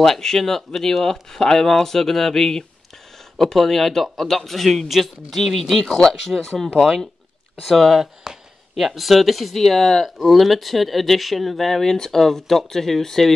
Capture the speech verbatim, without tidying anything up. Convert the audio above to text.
Collection up video up. I am also gonna be uploading a, doc- a Doctor Who just D V D collection at some point. So, uh, yeah, so this is the uh, limited edition variant of Doctor Who Series.